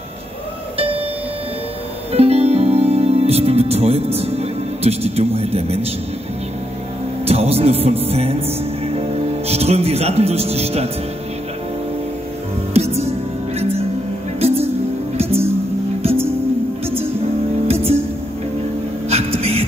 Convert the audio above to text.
Ich bin betäubt durch die Dummheit der Menschen. Tausende von Fans strömen wie Ratten durch die Stadt. Bitte, bitte, bitte, bitte, bitte, bitte, bitte. Hackt mir.